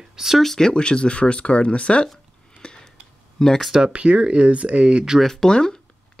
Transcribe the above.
Surskit, which is the first card in the set. Next up here is a Drifblim.